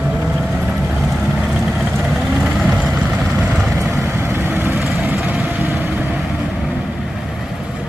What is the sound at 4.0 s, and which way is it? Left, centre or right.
Vehicle, right.